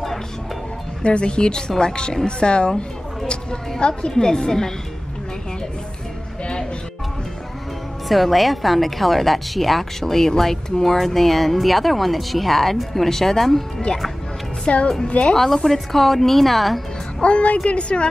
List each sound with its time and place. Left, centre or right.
1.0 s a woman's voice: left
4.1 s a woman's voice: left
8.1 s a woman's voice: centre
14.7 s speech: left
15.3 s a woman's voice: centre
17.2 s a woman's voice: left